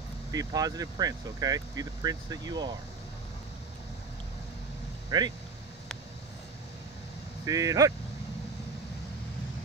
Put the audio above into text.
Be a positive prince, okay? Be the prince that you are. Ready? Sit hut.